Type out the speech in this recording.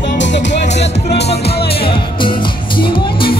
Ортамызды көрсетіп тұрамыз қалай. Сегодня.